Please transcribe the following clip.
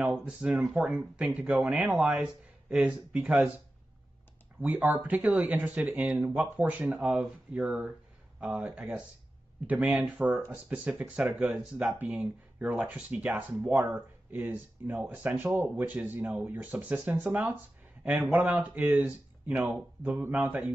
This is an important thing to go and analyze, is because we are particularly interested in what portion of your, I guess, demand for a specific set of goods, that being your electricity, gas, and water, is, essential, which is, your subsistence amounts, and what amount is, the amount that you